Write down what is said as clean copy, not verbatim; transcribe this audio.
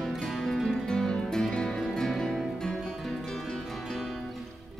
(no speech)